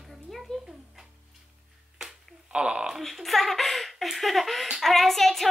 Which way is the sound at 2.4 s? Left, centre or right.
Right.